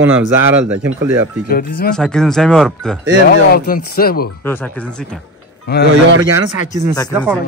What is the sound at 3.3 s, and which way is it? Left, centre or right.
Speech, left.